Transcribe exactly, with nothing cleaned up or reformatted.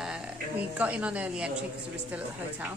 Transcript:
Uh, we got in on early entry because we were still at the hotel.